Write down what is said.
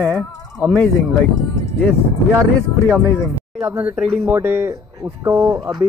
Amazing, like yes we are risk free, amazing. अपना जो trading bot है उसको अभी।